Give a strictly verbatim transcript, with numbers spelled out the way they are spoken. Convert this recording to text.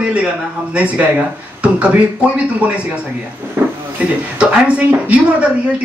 नहीं लेगा ना, हम नहीं सिखाएगा, तुम कभी कोई भी तुमको नहीं सिखा सकेगा, ठीक है? तो I am saying you are the real.